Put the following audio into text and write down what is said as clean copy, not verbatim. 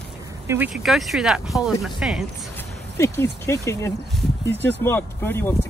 I mean, we could go through that hole in the fence. He's kicking and he's just marked Birdie wants to